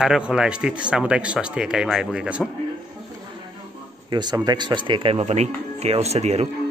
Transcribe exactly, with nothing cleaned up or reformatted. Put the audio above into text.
खोला स्थित सामुदायिक स्वास्थ्य एकाइमा आइपुगेका छौँ। यो सामुदायिक स्वास्थ्य एकाइमा पनि केही औषधिहरू।